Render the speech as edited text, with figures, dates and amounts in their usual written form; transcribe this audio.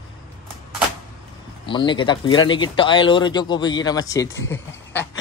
Menit takbiran iki tok ae loro cukup iki nang masjid.